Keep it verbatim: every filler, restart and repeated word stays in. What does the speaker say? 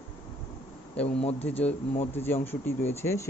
এবং মধ্যে যে মধ্যে যে অংশটি রয়েছে।